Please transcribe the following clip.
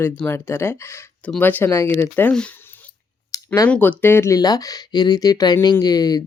ಇದು ಮಾಡ್ತಾರೆ. ತುಂಬ ಚೆನ್ನಾಗಿರುತ್ತೆ. ನನ್ಗೆ ಗೊತ್ತೇ ಇರಲಿಲ್ಲ ಈ ರೀತಿ ಟ್ರೈನಿಂಗ್.